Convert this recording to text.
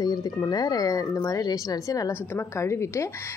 செய்கிறதுக்கு முன்னே இந்த மாதிரி ரேஷன் அரிசி நல்லா சுத்தமாக கழுவிட்டு.